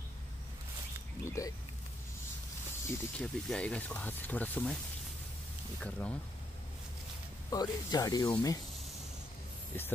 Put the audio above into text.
ये देखिए अभी जाएगा, इसको हाथ से थोड़ा सा मैं ये कर रहा हूँ। और ये झाड़ियों में इस।